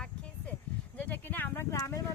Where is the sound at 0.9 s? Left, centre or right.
Left.